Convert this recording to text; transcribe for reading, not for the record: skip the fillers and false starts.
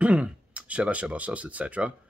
Sheva Shabbosos, etc.